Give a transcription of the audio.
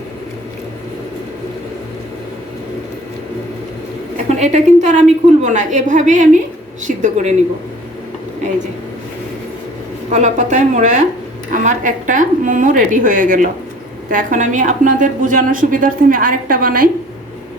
এখন এটা কিন্তু আর আমি খুলবো না, এভাবেই আমি সিদ্ধ করে নিব। এই যে কলা পাতায় মোড়া আমার একটা মোমো রেডি হয়ে গেল। তো এখন আমি আপনাদের বোঝানোর সুবিধার্থে আমি আরেকটা বানাই।